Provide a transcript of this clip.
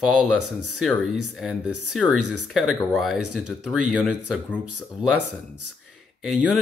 Fall Lesson Series, and the series is categorized into three units or groups of lessons. In Unit